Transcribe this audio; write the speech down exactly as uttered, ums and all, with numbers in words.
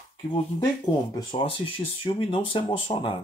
Que não tem como, pessoal, assistir esse filme e não se emocionar.